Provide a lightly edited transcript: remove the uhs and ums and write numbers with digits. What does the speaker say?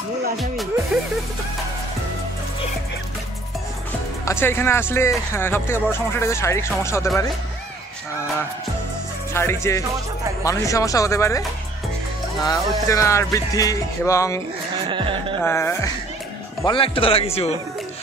আচ্ছা, এখানে আসলে সব থেকে বড় সমস্যাটা যে শারীরিক সমস্যা হতে পারে, শারীরিক যে মানসিক সমস্যা হতে পারে, উত্তেজনার বৃদ্ধি এবং বল না একটু তোরা কিছু।